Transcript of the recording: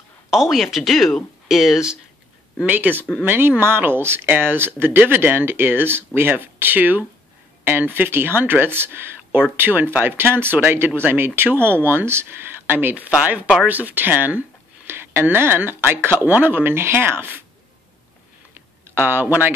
All we have to do is make as many models as the dividend is. We have 2 and 50 hundredths, or 2 and 5 tenths. So what I did was I made 2 whole ones, I made 5 bars of 10, and then I cut one of them in half. When I